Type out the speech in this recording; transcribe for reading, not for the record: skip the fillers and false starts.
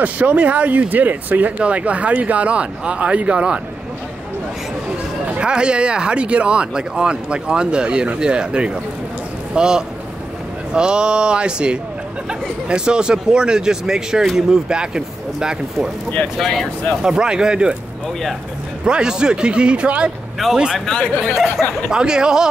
Show me how you did it. So you know, like how you got on. How you got on. How, yeah. How do you get on? Like on the, you know, yeah, there you go. Oh, I see. And so it's important to just make sure you move back and forth. Yeah, try it yourself. Brian, go ahead and do it. Oh, yeah. Brian, just do it. Can he try? Please? No, I'm not going to try. Okay, hold.